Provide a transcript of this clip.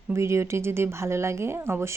ভিডিওটি যদি ভালো লাগে অবশ্যই।